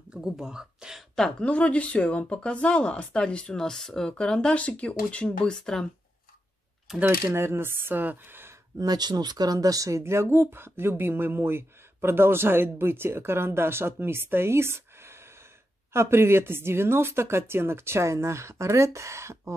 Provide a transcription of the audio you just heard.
губах. Так, ну вроде все я вам показала. Остались у нас карандашики очень быстро. Давайте, наверное, начну с карандашей для губ. Любимый мой продолжает быть карандаш от Miss Tais. А привет из 90-х, оттенок China Red.